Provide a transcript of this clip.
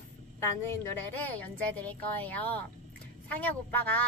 라는 노래를 연주해 드릴 거예요. 상혁 오빠가